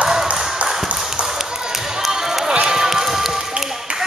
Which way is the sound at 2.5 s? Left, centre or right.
Right.